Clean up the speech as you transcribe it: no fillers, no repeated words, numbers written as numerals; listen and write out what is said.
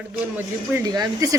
दोन मजली बिल्डिंग, आम्ही तिसरी.